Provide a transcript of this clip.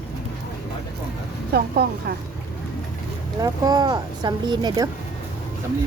สองกล่องค่ะ แล้วก็สำลีเนี่ยเด้อ สำลี